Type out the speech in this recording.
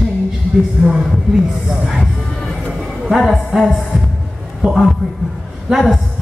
Change this world, please, guys. Let us ask for Africa. Let us.